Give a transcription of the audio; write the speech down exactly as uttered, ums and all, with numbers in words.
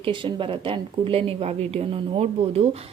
ಬರುತ್ತೆ ಆ್ಯಂಡ್ ಕೂಡಲೇ ನೀವು ಆ ವಿಡಿಯೋನ ನೋಡ್ಬೋದು.